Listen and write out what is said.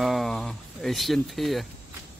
Asian pear.